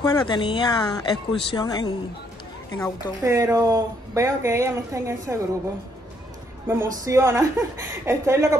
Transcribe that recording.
Escuela tenía excursión en autobús, pero veo que ella no está en ese grupo. Me emociona. Estoy loca.